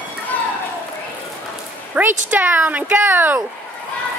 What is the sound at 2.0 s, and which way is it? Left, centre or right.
Speech, right.